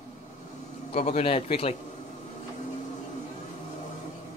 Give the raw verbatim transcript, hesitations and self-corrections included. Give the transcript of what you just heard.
Grab a grenade quickly.